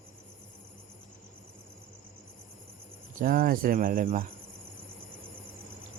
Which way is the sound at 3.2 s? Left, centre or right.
Right.